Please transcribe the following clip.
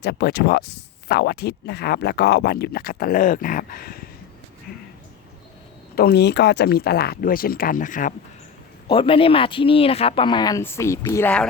จะเปิดเฉพาะเสาร์อาทิตย์นะครับ แล้วก็วันหยุดนักขัตฤกษ์นะครับ ตรงนี้ก็จะมีตลาดด้วยเช่นกันนะครับ โอ๊ตไม่ได้มาที่นี่นะครับ ประมาณ 4 ปีแล้ว